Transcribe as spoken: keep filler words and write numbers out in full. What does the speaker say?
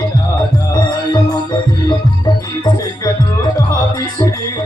নারায় মনরে, মিছে কেন কাঁদিস রে?